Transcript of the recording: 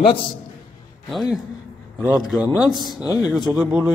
აი, რადგანაც, აი ეგრეთ წოდებული.